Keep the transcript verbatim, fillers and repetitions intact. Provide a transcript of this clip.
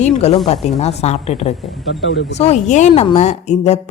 மீன்களும் பார்த்திங்கன்னா சாப்பிட்டுட்டு இருக்கு. ஸோ ஏன் நம்ம இந்த